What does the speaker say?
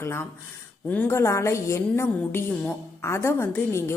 உங்களால் என்ன முடியுமோ அதை வந்து நீங்கள்.